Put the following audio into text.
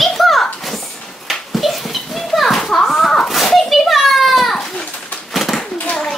Pops! It's Pikmi Pops! Pikmi Pops!